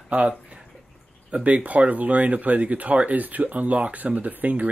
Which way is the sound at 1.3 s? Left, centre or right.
Right.